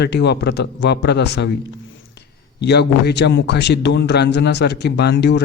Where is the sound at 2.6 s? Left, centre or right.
Left.